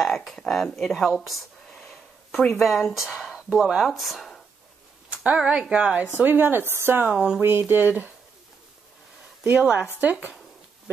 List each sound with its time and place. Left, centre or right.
0.0 s speech: centre
0.7 s a sound: centre
2.5 s speech: centre
5.1 s a woman's voice: centre
6.1 s speech: right
9.4 s a woman's voice: right